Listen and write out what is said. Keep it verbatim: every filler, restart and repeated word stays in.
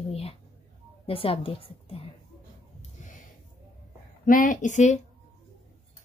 हुई है, जैसे आप देख सकते हैं। मैं इसे।